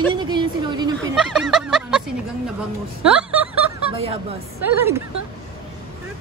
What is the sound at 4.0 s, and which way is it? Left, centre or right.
Speech, centre.